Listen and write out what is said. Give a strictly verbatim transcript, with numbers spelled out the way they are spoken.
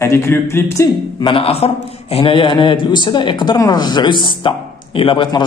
هذيك le plus petit. معنى آخر هنايا هنايا هاد الاس هذا يقدر نرجعو ستة. الا بغيت.